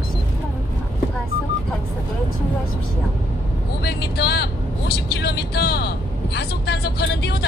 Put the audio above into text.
10km 과속 단속에 주의하십시오. 500m 앞 50km 과속 단속하는 디오다.